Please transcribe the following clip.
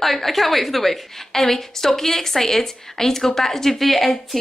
I can't wait for the wig. Anyway, stop getting excited. I need to go back to do video editing.